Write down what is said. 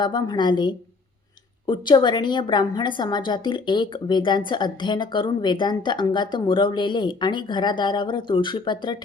बाबा म्हणाले, उच्चवर्णीय ब्राह्मण समाजातील एक वेदांचं अध्ययन करून वेदांत अंगात मुरवलेले आणि घरादारावर तुळशीपत्र.